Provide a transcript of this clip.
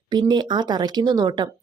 പിന്നെ ആ തറയ്ക്കുന്ന നോട്ടം.